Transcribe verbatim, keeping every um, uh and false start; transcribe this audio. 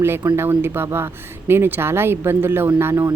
లేకుండా ఉంది బాబా. నేను చాలా ఇబ్బందుల్లో ఉన్నాను.